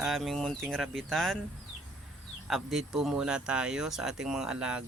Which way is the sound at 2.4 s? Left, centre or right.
Centre.